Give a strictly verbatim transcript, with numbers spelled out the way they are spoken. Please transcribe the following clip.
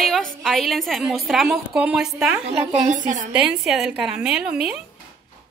Amigos, ahí les mostramos cómo está la consistencia del caramelo, miren.